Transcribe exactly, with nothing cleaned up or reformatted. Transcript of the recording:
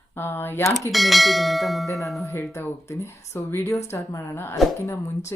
ಯಾಕೆ ಇದನ್ನ ಹೇಳ್ತಿದ್ದೀನಿ ಅಂತ ಮುಂದೆ ನಾನು ಹೇಳ್ತಾ ಹೋಗ್ತೀನಿ. So video start ಮಾಡೋಣ. ಅದಕ್ಕಿಂತ ಮುಂಚೆ.